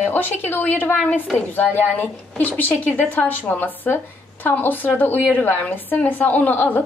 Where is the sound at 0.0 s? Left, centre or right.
Left.